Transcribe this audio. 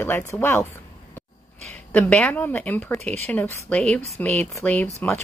It led to wealth. The ban on the importation of slaves made slaves much